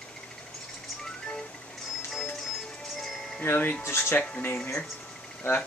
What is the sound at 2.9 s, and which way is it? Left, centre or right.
Music, centre.